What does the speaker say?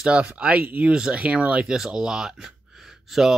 Stuff. I use a hammer like this a lot. So.